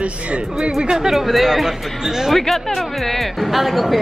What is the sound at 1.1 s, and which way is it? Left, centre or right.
Speech, centre.